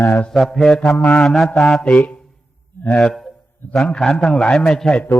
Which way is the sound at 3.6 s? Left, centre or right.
Left.